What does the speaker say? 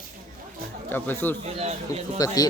เจ้าไปสู่สุคติ